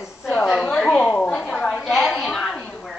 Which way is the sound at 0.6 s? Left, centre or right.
Centre.